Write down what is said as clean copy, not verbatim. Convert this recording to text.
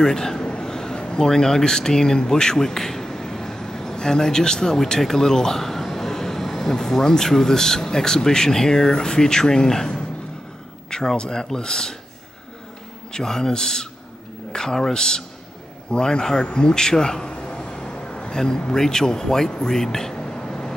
At Luhring Augustine in Bushwick, and I just thought we'd take a little run through this exhibition here featuring Charles Atlas, Johannes Karas, Reinhard Mucha, and Rachel Whiteread.